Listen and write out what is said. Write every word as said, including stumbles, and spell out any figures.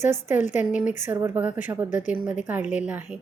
तेल त्यांनी मिक्सरवर बघा कशा पद्धतींमध्ये काढलेलं आहे.